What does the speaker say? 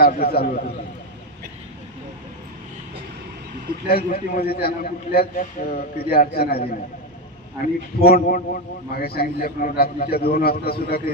अर्ज चालवत होते. कुठल्याच गोष्टीमध्ये त्यांना कुठल्याच कधी अडचण आली नाही. आणि फोन मागे सांगितल्याप्रमाणे रात्रीच्या 2 वाजता सुद्धा.